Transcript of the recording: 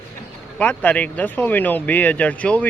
5 તારીખ, 10મો મહિનો 2024.